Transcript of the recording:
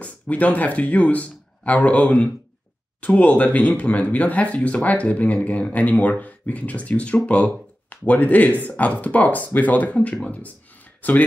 We don't have to use our own tool that we implement. We don't have to use the white labeling again anymore. We can just use Drupal, what it is, out of the box with all the country modules. So we